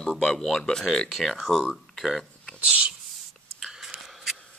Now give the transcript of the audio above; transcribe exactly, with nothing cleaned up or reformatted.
By one, but hey, it can't hurt, okay? It's